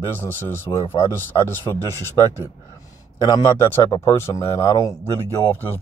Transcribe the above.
Businesses where I just feel disrespected. And I'm not that type of person, man. I don't really go off this.